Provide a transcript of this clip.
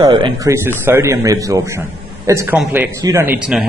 Increases sodium reabsorption. It's complex. You don't need to know